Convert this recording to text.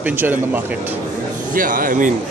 Pincher in the market. Yeah, I mean,